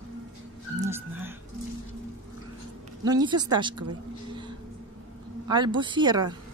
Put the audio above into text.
Не знаю. Но не фисташковый. Альбуфера.